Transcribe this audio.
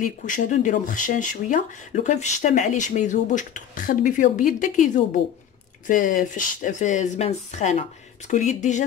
Les couches هادو نديرهم خشان شوية، لو كان في الشتاء معليش ما يذوبوش، تخدمي فيهم بيدك يذوبوا في زمان السخانه، parce que اليد déjà.